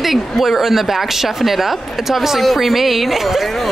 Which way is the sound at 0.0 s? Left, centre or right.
Centre.